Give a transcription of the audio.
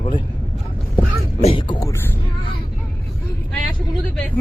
বলে কুকুর।